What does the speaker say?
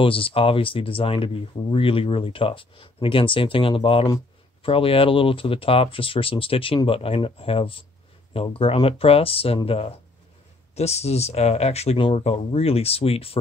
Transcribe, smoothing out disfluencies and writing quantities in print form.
Hose is obviously designed to be really, really tough. And again, same thing on the bottom. Probably add a little to the top just for some stitching, but I have, you know, grommet press, and this is actually going to work out really sweet for